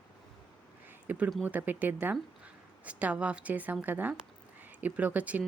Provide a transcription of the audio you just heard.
ఇప్పుడు మూత పెట్టేద్దాం. స్టవ్ ఆఫ్ చేసాం కదా. ఇప్పుడు ఒక చిన్న